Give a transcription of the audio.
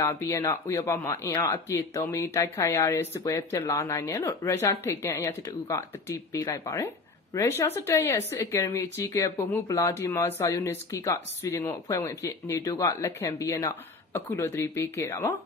ပြီးတဲ့နောက် ဥရောပမှာ အင်အားအပြည့်သုံးပြီး တိုက်ခိုက်ရတဲ့စစ်ပွဲဖြစ်လာနိုင်တယ်လို့ ရုရှားထိပ်တန်းအရာရှိတဦးက သတိပေးလိုက်ပါတယ်။ ရုရှားစစ်တပ်ရဲ့စစ်အကယ်ဒမီအကြီးအကဲ ဗိုလ်မှူးဗလာဒီမာဇာယိုနစ်စကီက ဆွီဒင်ကိုအဖွဲ့ဝင်အဖြစ် နေတိုးကလက်ခံပြီးတဲ့နောက် အခုလိုသတိပေးခဲ့တာပါ။